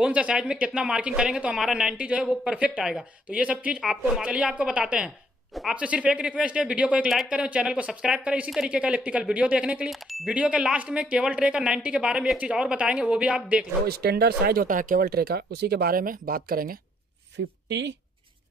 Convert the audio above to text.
कौन सा साइज में कितना मार्किंग करेंगे तो हमारा 90 जो है वो परफेक्ट आएगा। तो ये सब चीज़ आपको चलिए आपको बताते हैं। आपसे सिर्फ एक रिक्वेस्ट है, वीडियो को एक लाइक करें और चैनल को सब्सक्राइब करें इसी तरीके का इलेक्ट्रिकल वीडियो देखने के लिए। वीडियो के लास्ट में केबल ट्रे का 90 के बारे में एक चीज़ और बताएंगे, वो भी आप देख लो। स्टैंडर्ड साइज होता है केबल ट्रे का, उसी के बारे में बात करेंगे। 50।